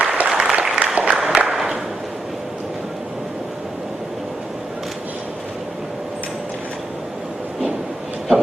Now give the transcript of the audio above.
ครับ